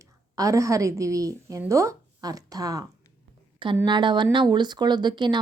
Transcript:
ಅರ್ಹರಿದ್ದೀವಿ ಎಂದು ಅರ್ಥ. ಕನ್ನಡವನ್ನು ಉಳಿಸ್ಕೊಳ್ಳೋದಕ್ಕೆ ನಾವು.